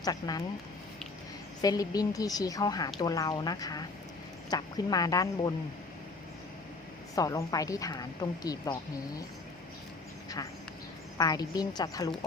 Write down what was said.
จากนั้น เส้นริบบิ้นที่ชี้เข้าหาตัวเรานะคะ จับขึ้นมาด้านบน สอดลงไปที่ฐานตรงกลีบดอกนี้ ค่ะ ปลายริบบิ้นจะทะลุ